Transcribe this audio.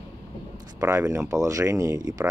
В правильном положении и